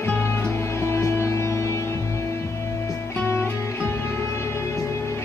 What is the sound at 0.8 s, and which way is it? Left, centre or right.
Music, left.